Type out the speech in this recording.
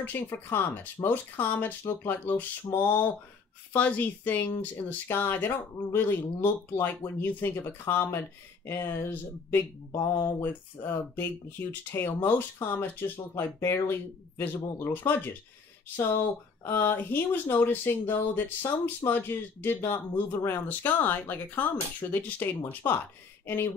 Searching for comets. Most comets look like little small, fuzzy things in the sky. They don't really look like when you think of a comet as a big ball with a big, huge tail. Most comets just look like barely visible little smudges. So he was noticing, though, that some smudges did not move around the sky like a comet should. They just stayed in one spot. And he